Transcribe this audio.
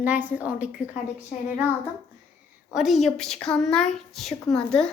Derseniz oradaki yukarıdaki şeyleri aldım. Orada yapışkanlar çıkmadı.